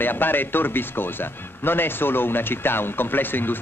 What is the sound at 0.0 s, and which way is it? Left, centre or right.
Speech, left.